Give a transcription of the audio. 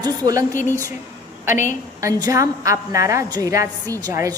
સોલંકીની છે અને અંજામ આપનારા જયરાજસિંહ જાડેજા.